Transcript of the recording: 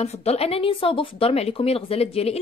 نفضل انني نصاوبو في الدار. ما عليكم يا الغزالات ديالي.